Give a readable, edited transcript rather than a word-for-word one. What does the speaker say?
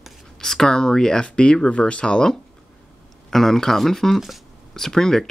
Skarmory FB Reverse Holo. An uncommon from Supreme Victory.